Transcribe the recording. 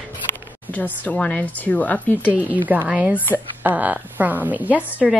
Just wanted to update you guys from yesterday.